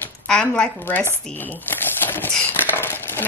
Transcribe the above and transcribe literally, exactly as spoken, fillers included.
I'm like rusty.